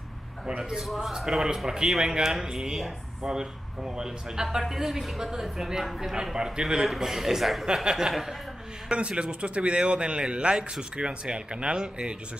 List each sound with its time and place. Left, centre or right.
0.7 s a man's voice: centre
6.3 s a man's voice: centre
8.9 s a man's voice: right